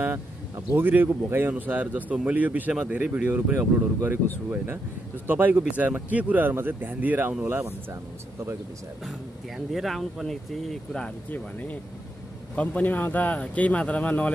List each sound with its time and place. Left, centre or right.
0.7 s speech: right
5.2 s speech: right
7.4 s speech: right
9.7 s speech: centre
11.2 s speech: left